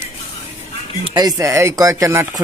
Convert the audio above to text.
এই কয়েকটা নাট।